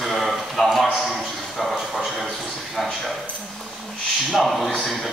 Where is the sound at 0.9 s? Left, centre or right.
Centre.